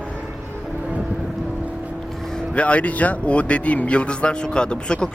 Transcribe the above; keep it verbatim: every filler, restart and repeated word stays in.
Ve ayrıca o dediğim Yıldızlar Sokağı da bu sokak.